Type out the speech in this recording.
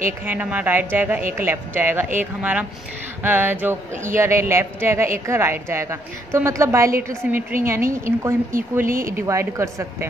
एक हैंड हमारा राइट जाएगा, एक लेफ्ट जाएगा, एक हमारा जो ईयर है लेफ्ट जाएगा, एक राइट जाएगा। तो मतलब बायलेटरल सिमेट्री यानी इनको हम इक्वली डिवाइड कर सकते हैं।